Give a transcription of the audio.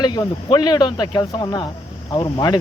ಒಂದು ಕೊಳ್ಳಿ ಇಡುವಂಥ ಕೆಲಸವನ್ನು ಅವರು ಮಾಡಿದ್ದಾರೆ.